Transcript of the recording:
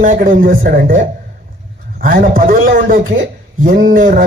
నాయకుడు ఏం చేస్తాడంటే ఆయన పదవుల్లో ఉండేకి ఎన్ని